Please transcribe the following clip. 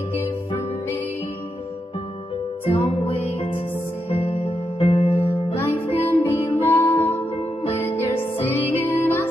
It from me, don't wait to see. Life can be long when you're singing a